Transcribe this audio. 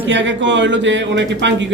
কি আগে কওয়া হইলো যে ওনাকে পাঙ্কি।